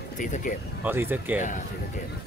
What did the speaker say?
ศรีสะเกษ อ๋อศรีสะเกษ ศรีสะเกษ